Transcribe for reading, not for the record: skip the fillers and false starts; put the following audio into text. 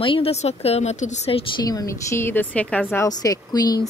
Tamanho da sua cama, tudo certinho, a medida, se é casal, se é queen,